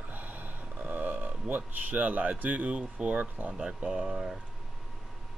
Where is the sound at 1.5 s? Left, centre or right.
Right.